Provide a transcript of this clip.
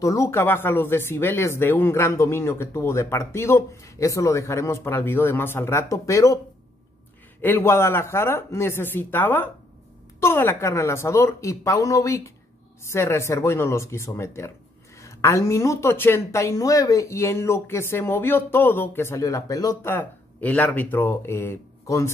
Toluca baja los decibeles de un gran dominio que tuvo de partido. Eso lo dejaremos para el video de más al rato, pero el Guadalajara necesitaba toda la carne al asador y Paunovic se reservó y no los quiso meter. Al minuto 89 y en lo que se movió todo, que salió la pelota, el árbitro